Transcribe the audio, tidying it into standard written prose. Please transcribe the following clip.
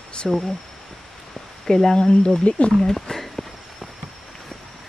So, kailangan doble ingat.